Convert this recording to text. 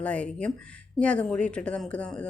ആയിരിക്കും. ഇനി അതും കൂടി ഇട്ടിട്ട് നമുക്ക്.